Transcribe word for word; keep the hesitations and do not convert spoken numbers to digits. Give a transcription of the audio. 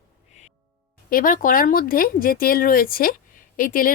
এবার কড়ার মধ্যে যে তেল রয়েছে এই তেলের।